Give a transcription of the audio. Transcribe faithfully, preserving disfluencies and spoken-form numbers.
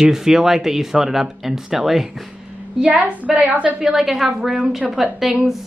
Do you feel like that you filled it up instantly? Yes, but I also feel like I have room to put things.